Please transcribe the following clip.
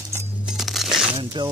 And then Bill